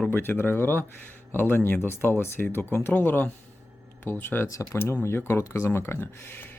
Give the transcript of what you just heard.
Пробиті драйвера, але ні, досталося і до контролера. Получається, по ньому є коротке замикання.